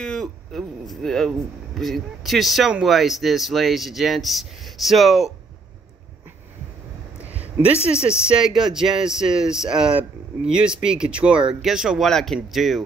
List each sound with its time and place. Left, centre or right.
0.0 s speech: centre
7.9 s speech: centre
12.1 s speech: centre